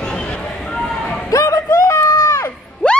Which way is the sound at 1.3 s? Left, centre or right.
Left.